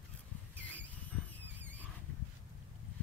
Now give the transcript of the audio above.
(no speech)